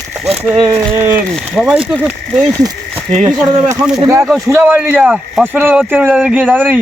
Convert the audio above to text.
বসেন। বাবা, এই তো পেয়েছি। কি করা যাবে এখন? ওকে এখন সোজা বাড়ি নিয়ে যা, হসপিটালে ভর্তি হবে তাদের গিয়ে, তাড়াতাড়ি।